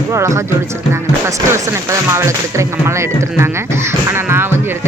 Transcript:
அவ்வளோ அழகாக ஜோடிச்சிருந்தாங்க. ஃபஸ்ட்டு வருஷம் நான் இப்போ தான் மாவிளக்கு எடுக்கிறேன். எங்கள் அம்மாலாம் எடுத்திருந்தாங்க. ஆனால் நான் வந்து எடுக்க.